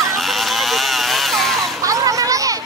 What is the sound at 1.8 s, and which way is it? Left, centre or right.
Children playing, right.